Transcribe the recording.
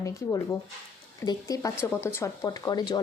কি বলবো, দেখতেই পাচ্ছ কত ছটপট করে জল।